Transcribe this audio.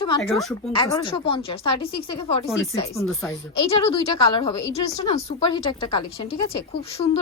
মাত্র 1150। 1150, 36 থেকে 46 সাইজ। 46 পর্যন্ত সাইজ। এইটারও দুইটা কালার হবে। এই ড্রেসটা না সুপার হিট একটা কালেকশন, ঠিক আছে? খুব সুন্দর।